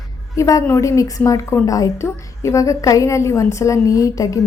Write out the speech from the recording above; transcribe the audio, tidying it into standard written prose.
ಇವಾಗ ನೋಡಿ, ಮಿಕ್ಸ್ ಮಾಡ್ಕೊಂಡಾಯಿತು. ಇವಾಗ ಕೈನಲ್ಲಿ ಒಂದ್ಸಲ ನೀಟಾಗಿ.